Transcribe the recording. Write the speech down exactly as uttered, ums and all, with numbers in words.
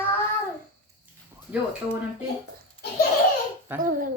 โยโตน้ำติ ไป